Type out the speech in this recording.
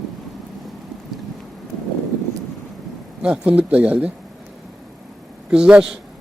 Heh, fındık da geldi. Kızlar.